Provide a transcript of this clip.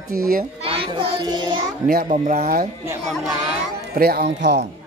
ជា បានធ្វើជា អ្នកបម្រើ អ្នកបម្រើ ព្រះអង្គផង។